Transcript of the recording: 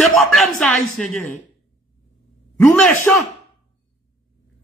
Se pwoblèm sa Ayisyen genyen. Nou mechan.